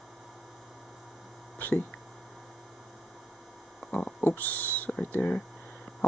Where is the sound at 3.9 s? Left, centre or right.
Left.